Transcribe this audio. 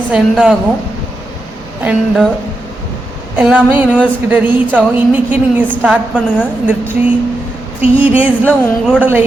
Send ஆகும். And எல்லாமே universe கிட்ட ரீச் ஆகும். இன்றைக்கி நீங்கள் ஸ்டார்ட் பண்ணுங்கள். இந்த 3 டேஸில் உங்களோட லைஃப்.